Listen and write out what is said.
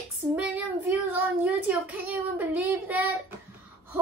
6 million views on YouTube. Can you even believe that?